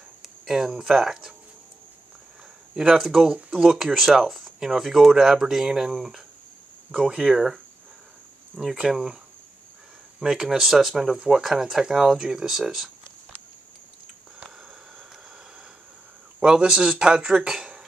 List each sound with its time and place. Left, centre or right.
0.2 s speech: centre
2.9 s speech: centre
3.3 s speech: right
3.6 s speech: centre
7.1 s speech: centre
8.6 s speech: centre
10.2 s speech: centre
10.7 s speech: centre
11.0 s speech: centre
16.3 s speech: centre